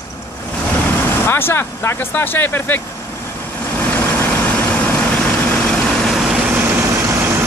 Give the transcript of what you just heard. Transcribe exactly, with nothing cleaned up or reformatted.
Așa, dacă stă așa e perfect.